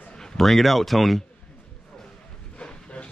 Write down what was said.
Bring it out, Tony.